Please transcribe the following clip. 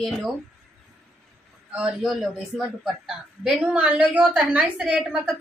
ये लो और यो लो इसमें दुपट्टा। बेनू मान लो यो तो है ना इस रेट में।